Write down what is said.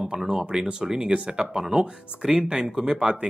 பண்ணணும் அப்படின்னு சொல்லி நீங்க செட்டப் பண்ணணும். ஸ்கிரீன் டைமுக்குமே பார்த்தீங்க.